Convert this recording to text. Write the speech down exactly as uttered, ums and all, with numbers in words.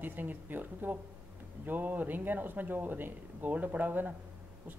This ring is pure, क्योंकि वो जो रिंग है ना, उसमें जो गोल्ड पड़ा हुआ है ना, उस।